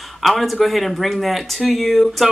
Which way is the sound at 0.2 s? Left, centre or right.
Centre.